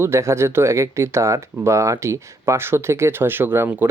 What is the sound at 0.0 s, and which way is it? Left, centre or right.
Speech, right.